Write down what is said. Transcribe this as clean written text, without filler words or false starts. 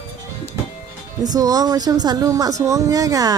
Sorong macam selalu mak sorong ya ka.